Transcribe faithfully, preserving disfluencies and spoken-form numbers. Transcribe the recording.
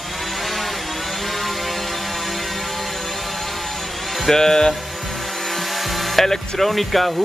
De elektronica.